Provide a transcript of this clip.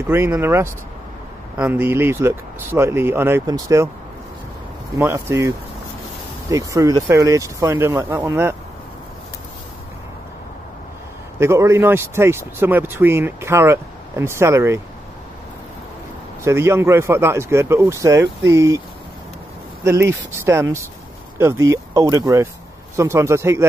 Green than the rest, and the leaves look slightly unopened still. You might have to dig through the foliage to find them, like that one there. They've got a really nice taste, somewhere between carrot and celery. So the young growth like that is good, but also the leaf stems of the older growth. Sometimes I take